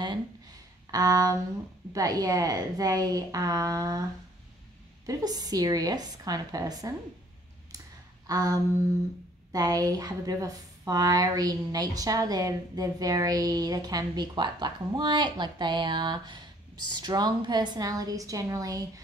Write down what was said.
But yeah, they are a bit of a serious kind of person. They have a bit of a fiery nature. They can be quite black and white, like they are strong personalities generally.